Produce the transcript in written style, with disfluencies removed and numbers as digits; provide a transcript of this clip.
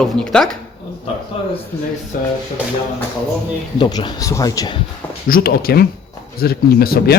Falownik, tak? Tak, to jest miejsce przerobione na falownik. Dobrze, słuchajcie. Rzut okiem, zerknijmy sobie.